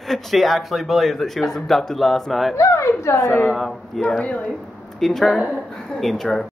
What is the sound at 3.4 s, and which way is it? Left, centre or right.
Speech, centre.